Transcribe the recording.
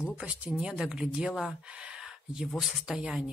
Глупости не доглядела его состояние.